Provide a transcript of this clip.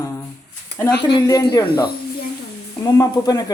അതിനകത്ത് lily anti ഉണ്ടോ? അമ്മൂമ്മ അപ്പൂപ്പനൊക്കെ.